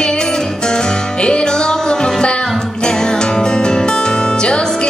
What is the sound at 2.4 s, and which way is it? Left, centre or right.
Music, centre.